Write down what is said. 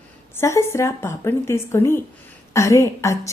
సహస్ర పాపని తీసుకొని, అరే.